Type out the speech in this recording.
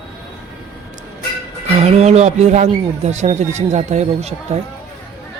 हळूहळू आपली रांग दर्शनाच्या दिशेने जात आहे, बघू शकताय.